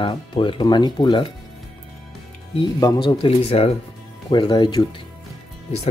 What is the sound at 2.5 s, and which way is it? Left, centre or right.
Speech, centre.